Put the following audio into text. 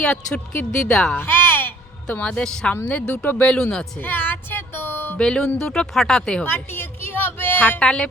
আর ছুটকির দিদা, হ্যাঁ। তোমাদের সামনে দুটো বেলুন আছে। হ্যাঁ, আছে তো। বেলুন দুটো ফাটাতে হবে। ফাটিয়ে কি হবে? ফাটালে।